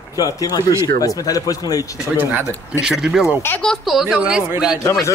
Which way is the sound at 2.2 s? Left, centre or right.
Right.